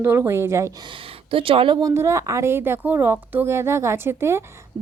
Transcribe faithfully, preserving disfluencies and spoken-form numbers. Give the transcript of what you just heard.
হয়ে যায়। তো চলো বন্ধুরা, আর এই দেখো রক্ত গাঁদা গাছেতে।